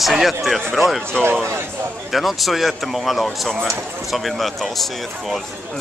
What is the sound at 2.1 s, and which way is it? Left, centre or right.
Speech, centre.